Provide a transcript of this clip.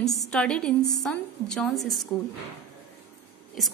Studied in St. John's School.